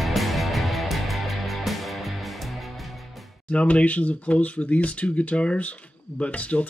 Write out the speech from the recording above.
Nominations have closed for these two guitars, but still